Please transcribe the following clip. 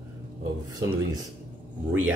of some of these